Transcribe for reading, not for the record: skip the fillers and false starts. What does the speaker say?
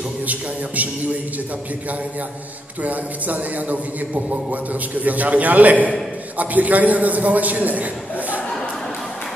Mieszkania przy Miłej, gdzie ta piekarnia, która wcale Janowi nie pomogła, troszkę Piekarnia Lech. A piekarnia nazywała się Lech.